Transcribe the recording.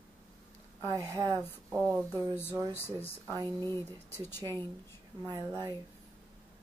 I have all the resources I need to change my life.